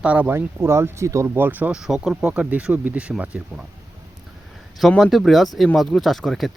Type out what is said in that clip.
তারাবাইং, coral, চিতল, বলসহ সকল প্রকার দেশীয় ও বিদেশি মাছের পোনা। সম্মানিত ব্রিয়াস, এই মাছগুলো চাষ করার ক্ষেত্রে।